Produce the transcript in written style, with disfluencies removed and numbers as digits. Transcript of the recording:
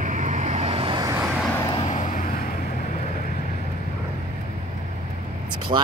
It's